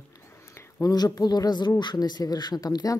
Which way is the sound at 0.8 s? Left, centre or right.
Left.